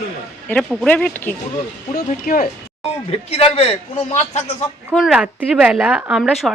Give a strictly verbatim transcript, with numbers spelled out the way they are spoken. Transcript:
এটা পুকুরের ভেটকি? পুরো ভেটকি হয়। ভেটকি থাকবে, কোনো মাছ থাকবে সব। এখন রাত্রিবেলা আমরা।